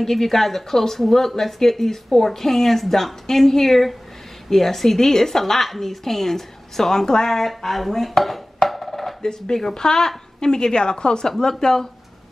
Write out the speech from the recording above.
Give you guys a close look. Let's get these 4 cans dumped in here. Yeah, see, these, it's a lot in these cans. So I'm glad I went with this bigger pot. Let me give y'all a close-up look though.